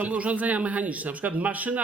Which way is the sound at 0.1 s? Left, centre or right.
Right.